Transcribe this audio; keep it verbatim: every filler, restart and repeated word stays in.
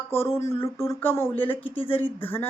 करून लुटून कमवलेलं किती जरी धन.